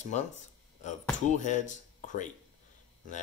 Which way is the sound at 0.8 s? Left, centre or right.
Centre.